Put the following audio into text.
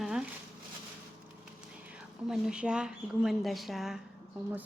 Ha? Umano siya, gumanda siya. Almost.